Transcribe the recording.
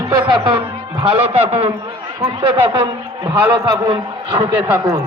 সুস্থ থাকুন, ভালো থাকুন, সুস্থ থাকুন, ভালো থাকুন, সুখে থাকুন।